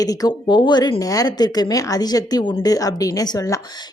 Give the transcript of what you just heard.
தேதிக்கும் ஒவ்வொரு நேரத்திற்குமே அதிசக்தி உண்டு அப்படின்னு சொல்லலாம்.